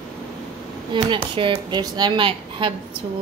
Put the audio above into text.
I'm not sure if there's, I might have to